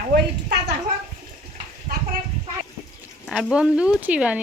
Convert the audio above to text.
ওই একটু তাজা হোক, তারপরে। আর বোন লুচি বানিয়ে।